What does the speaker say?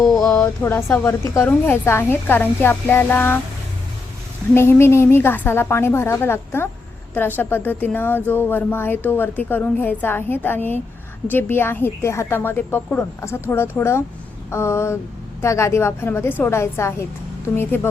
थोडासा वरती करून घ्यायचा आहे, कारण की आपल्याला नेहमी नेहमी घासाला पाणी भरावं लागतं. तर अशा पद्धतीनं जो वर्म आहे तो वरती करून घ्यायचा आहे आणि जे बी आहेत ते हातामध्ये पकडून असं थोडं थोडं त्या गादी वाफ्यांमध्ये सोडायचं आहे. तुम्ही इथे.